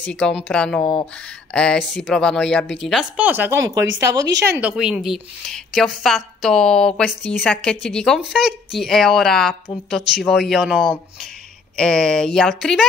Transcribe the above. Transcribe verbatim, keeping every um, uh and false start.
Si comprano, eh, si provano gli abiti da sposa. Comunque vi stavo dicendo quindi che ho fatto questi sacchetti di confetti e ora appunto ci vogliono eh, gli altri.